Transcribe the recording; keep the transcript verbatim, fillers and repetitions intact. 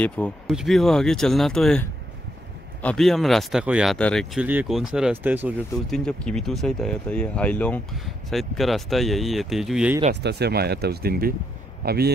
हो कुछ भी हो, आगे चलना तो है। अभी हम रास्ता को याद आ रहा है, एक्चुअली ये कौन सा रास्ता है सोच रहे थे। उस दिन जब किबिथू साइड आया था, ये हाईलोंग साइड का रास्ता यही है, तेजू यही रास्ता से हम आया था उस दिन भी। अभी।